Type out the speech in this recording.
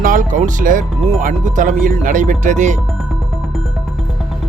முன்னாள் கவுன்சிலர் மு. அன்பு தலைமையில் நடைபெற்றது.